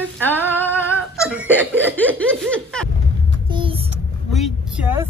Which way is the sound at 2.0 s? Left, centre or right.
Centre.